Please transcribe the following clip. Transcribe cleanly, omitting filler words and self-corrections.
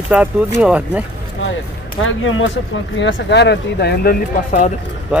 Tá tudo em ordem, né? Aí, uma moça pra uma criança garantida aí, andando de passada.